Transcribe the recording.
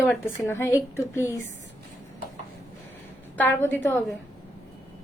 পারতেছি না। হ্যাঁ, একটু প্লিজ, টার্বো দিতে হবে।